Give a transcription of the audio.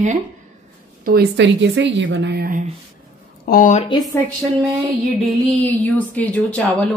हैं, तो इस तरीके से ये बनाया है। और इस सेक्शन में ये डेली यूज के जो चावल।